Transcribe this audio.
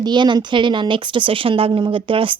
ಏನಂತ ಹೇಳಿ ನಾನು ನೆಕ್ಸ್ಟ್ ಸೆಷನ್ದಾಗ ನಿಮಗೆ ತಿಳಿಸ್ತೀನಿ.